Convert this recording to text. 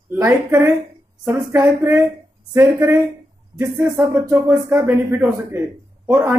Like करें, subscribe करें, share करें, जिससे सब बच्चों को इसका बेनिफिट हो सके। और।